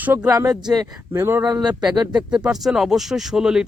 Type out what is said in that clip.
100 গ্রামের যে মেমোরালের প্যাকেট দেখতে পাচ্ছেন, অবশ্যই 16 লিটার।